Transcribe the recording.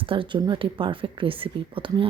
তার জন্য একটি পারফেক্ট রেসিপি। প্রথমে